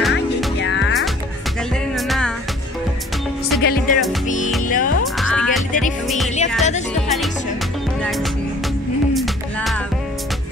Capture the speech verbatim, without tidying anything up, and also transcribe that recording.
Γιαγιά. Στην καλύτερη νονά. Στον καλύτερο φίλο. Στην καλύτερη φίλη. Αυτό θα σου το χαρίσω. Εντάξει. Love.